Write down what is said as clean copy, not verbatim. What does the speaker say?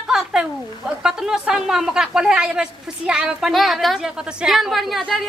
करतै उ कतनो संग में हम ओकरा कोल्हे आबे फुसिया आबे पनिया आबे जे कत से केहन बढ़िया।